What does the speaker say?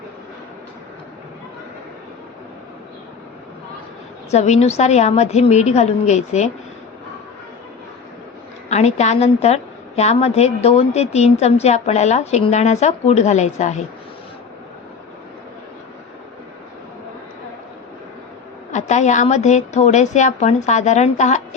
चवीनुसार यामध्ये मीठ घालून घ्यायचे आणि त्यानंतर यामध्ये 2 ते 3 चमचे आपल्याला शेंगदाण्याचा कूट घालायचा आहे. आता यामध्ये थोडेसे आपण साधारणतः